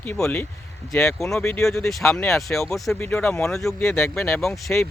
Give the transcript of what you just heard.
কি বলি যে কোনো ভিডিও যদি সামনে আসে অবশ্যই ভিডিওটা মনোযোগ দিয়ে দেখবেন এবং সেই